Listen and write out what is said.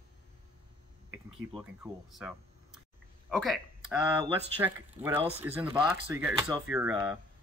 It can keep looking cool. So, okay, let's check what else is in the box. So you got yourself your